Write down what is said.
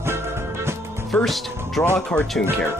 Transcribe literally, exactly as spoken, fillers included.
First, draw a cartoon character.